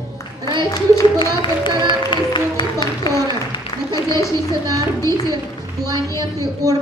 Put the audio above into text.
Райчучи была под таранкой с Луны Фантора, находящейся на орбите планеты.